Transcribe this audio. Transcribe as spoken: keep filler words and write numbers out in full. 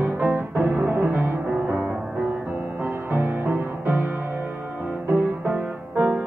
(no speech)